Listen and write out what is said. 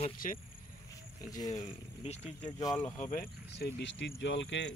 হচ্ছে যে বৃষ্টির যে জল হবে সেই বৃষ্টির জলকে।